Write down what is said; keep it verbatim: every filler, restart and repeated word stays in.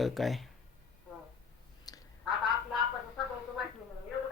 काय. आता आपलं आपण स्वभाव तर माहिती नाही. एवढं.